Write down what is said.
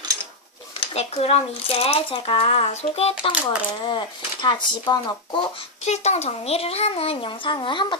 네, 그럼 이제 제가 소개했던 거를 다 집어넣고 필통 정리를 하는 영상을 한번